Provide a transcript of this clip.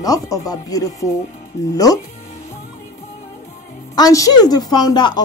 Enough of her beautiful look. And she is the founder of